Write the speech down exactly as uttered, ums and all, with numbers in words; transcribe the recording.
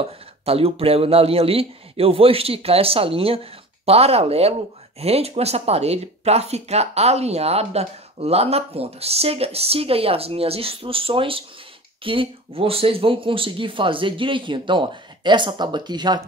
Tá ali o prego na linha ali. Eu vou esticar essa linha paralelo, rente com essa parede, para ficar alinhada lá na ponta. Siga, siga aí as minhas instruções que vocês vão conseguir fazer direitinho. Então, ó, essa tábua aqui já